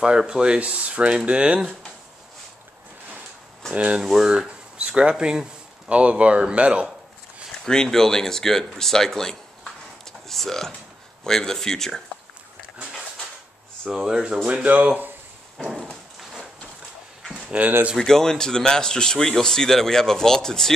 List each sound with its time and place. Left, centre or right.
0.0 s speech: centre
3.7 s speech: right
4.0 s speech: centre
7.6 s speech: centre
10.2 s a sound: centre
11.2 s speech: centre
14.0 s speech: centre
15.5 s a sound: centre
17.3 s a sound: centre
17.9 s speech: centre